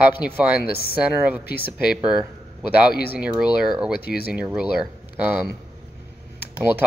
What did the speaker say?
How can you find the center of a piece of paper without using your ruler or with using your ruler? And we'll talk.